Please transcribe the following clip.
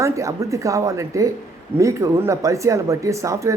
ఇలాంటి అభివృద్ధి కావాలంటే మీకు ఉన్న పరిచయాలు బట్టి సాఫ్ట్వేర్.